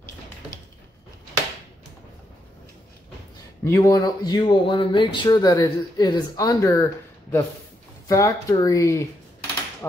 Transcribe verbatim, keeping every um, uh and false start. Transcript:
You wanna, you will wanna make sure that it, it is under the factory.